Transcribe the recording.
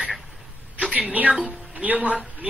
है, जो कि नियम।